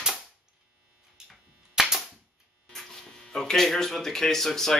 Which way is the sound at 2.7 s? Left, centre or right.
Centre.